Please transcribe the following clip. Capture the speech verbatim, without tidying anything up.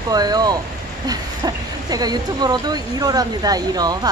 거예요. 제가 유튜브로도 일 호랍니다. 일 호.